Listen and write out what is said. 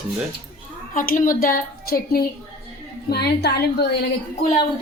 అట్ల ముద్ద చట్నీ, మా ఆయన తాలింపు ఇలాగ ఎక్కువలా.